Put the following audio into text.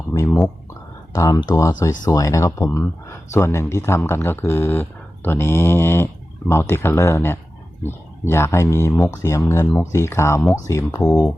มีมุก ตามตัวสวยๆนะครับผมส่วนหนึ่งที่ทำกันก็คือตัวนี้ multicolor เนี่ยอยากให้มีมุกสีน้ำเงิน มุกสีขาว มุกสีชมพู